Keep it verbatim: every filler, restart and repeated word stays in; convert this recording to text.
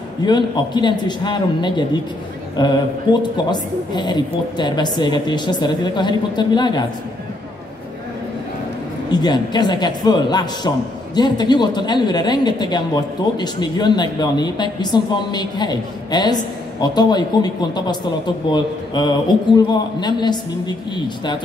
Jön a kilenc és három negyedik podcast Harry Potter beszélgetése. Szeretitek a Harry Potter világát? Igen, kezeket föl, lássam! Gyertek nyugodtan előre, rengetegen vagytok, és még jönnek be a népek, viszont van még hely. Ez a tavalyi Comic-Con tapasztalatokból ö, okulva nem lesz mindig így. Tehát,